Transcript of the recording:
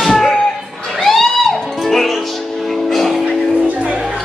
Willis.